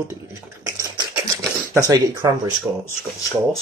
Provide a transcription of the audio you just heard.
That's how you get your cranberry sauce.